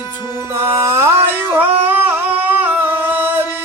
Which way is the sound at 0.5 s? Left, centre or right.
Right.